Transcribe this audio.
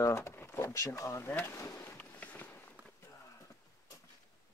Function on that.